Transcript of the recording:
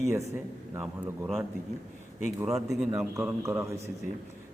আছে, নাম হলো গোড়ার দিঘি। এই গোড়ার দিঘির নামকরণ করা হয়েছে যে